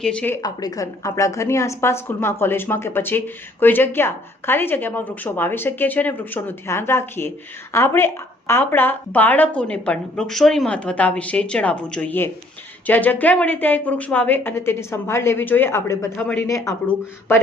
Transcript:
છીએ. આપણે આપણા ઘરની આસપાસ, સ્કૂલમાં, કોલેજમાં કે પછી કોઈ જગ્યા, ખાલી જગ્યામાં વૃક્ષો વાવી શકીએ છીએ અને વૃક્ષોનું ધ્યાન રાખીએ. આપણે આપણા બાળકોને પણ વૃક્ષોની મહત્વતા વિશે જણાવવું જોઈએ. જ્યાં જગ્યા મળે ત્યાં એક વૃક્ષ વાવે અને તેની સંભાળ લેવી જોઈએ. આપણે બધા મળીને આપણું.